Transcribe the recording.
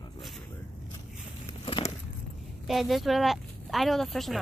Yeah, this one that I know the first one.